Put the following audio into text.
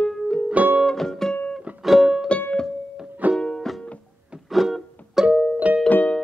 (no speech)